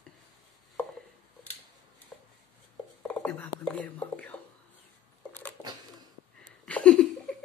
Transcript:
बाबु मेरो मग्यो।